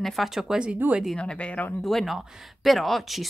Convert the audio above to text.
Ne faccio quasi due di non è vero, due no, però ci